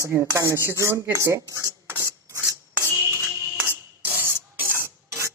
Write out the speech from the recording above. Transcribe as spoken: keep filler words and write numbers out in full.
हे चांगलं शिजवून घेते.